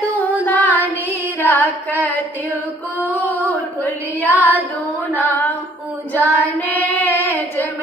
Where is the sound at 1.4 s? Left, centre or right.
Left.